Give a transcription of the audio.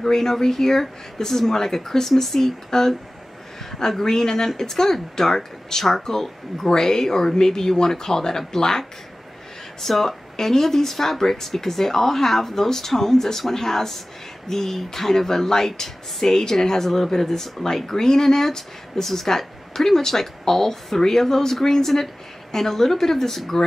Green over here. This is more like a Christmassy a green, and then it's got a dark charcoal gray, or maybe you want to call that a black. So any of these fabrics, because they all have those tones, this one has the kind of a light sage and it has a little bit of this light green in it. This one's got pretty much like all three of those greens in it and a little bit of this gray.